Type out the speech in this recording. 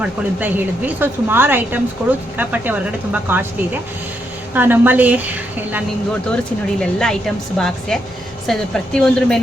ಮಾಡ್ಕೊಳ್ಳಿ ಅಂತ ಹೇಳಿದ್ವಿ. ಸೊ ಸುಮಾರು ಐಟಮ್ಸ್ಗಳು ಸಿಕ್ಕಾಪಟ್ಟೆ ಹೊರಗಡೆ ತುಂಬ ಕಾಸ್ಟ್ಲಿ ಇದೆ. ನಮ್ಮಲ್ಲಿ ಎಲ್ಲ ನಿಮ್ಗೆ ತೋರಿಸಿ ನೋಡಿ, ಇಲ್ಲೆಲ್ಲ ಐಟಮ್ಸ್ ಬಾಕ್ಸೆ. ಸೊ ಇದು ಪ್ರತಿಯೊಂದ್ರ ಮೇಲೆ.